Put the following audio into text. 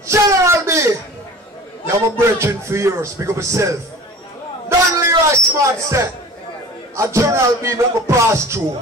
General B, you have a brethren for years, big up yourself. Don Leroy Smart said, a General B make me pass through.